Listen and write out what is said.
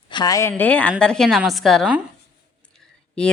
Hi అండి, అందరికీ నమస్కారం. ఈ